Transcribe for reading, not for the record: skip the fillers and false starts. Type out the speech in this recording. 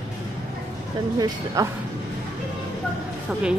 Then here's the, oh, it's okay.